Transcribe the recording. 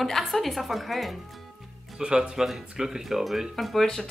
Und ach so, die ist auch von Köln. So, Schatz, ich mach dich jetzt glücklich, glaube ich. Und Bullshit.